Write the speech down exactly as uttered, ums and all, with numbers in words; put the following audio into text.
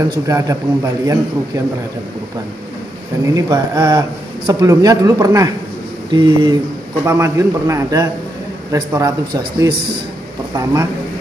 Dan sudah ada pengembalian kerugian terhadap korban. Dan ini eh, sebelumnya dulu pernah di Kota Madiun pernah ada restoratif justice pertama.